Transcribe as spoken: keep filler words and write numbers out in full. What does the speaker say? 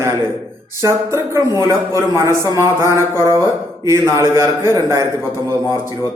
ശത്രുക്കൾ മൂലം ഒരു മനസ്സമാധാനക്കുറവ് ഈ നാളുകാർക്ക് രണ്ടായിരത്തി പത്തൊമ്പത് മാർച്ച് ഇരുപത്തി.